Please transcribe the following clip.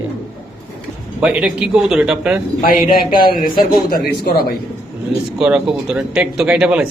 ভাই, এটা কি কবুতর এটা আপনার? ভাই, এটা একটা রেসার কবুতর, রেস করা ভাই। রেস করা কবুতর, টেক তো কাইটা পালাইছে।